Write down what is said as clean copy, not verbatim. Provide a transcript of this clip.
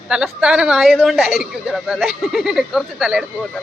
തലസ്ഥാനമായതുകൊണ്ടായിരിക്കും ചിലപ്പോൾ അല്ലേ കുറച്ച് തലയെടുപ്പ് കൂടുതലാണ്.